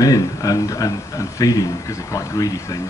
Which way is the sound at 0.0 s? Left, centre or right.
Left.